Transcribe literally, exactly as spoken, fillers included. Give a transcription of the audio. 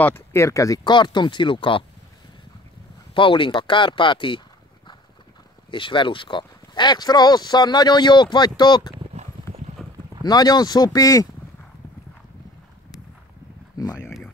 Érkezik Kartum Ciluka, Paulinka Kárpáti és Veluska. Extra hosszan, nagyon jók vagytok! Nagyon szupi! Nagyon jó.